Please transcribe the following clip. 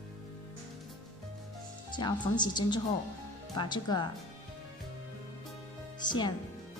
这样缝起针之后，把这个线。